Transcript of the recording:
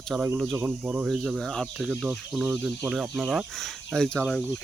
চারাগুলো যখন বড় হয়ে যাবে 8 থেকে 10-15 দিন পরে আপনারা এই চারাগুলো।